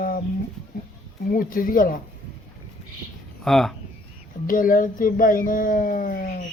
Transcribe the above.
मोतीच गेला. गेल्यावर ते बाईनं.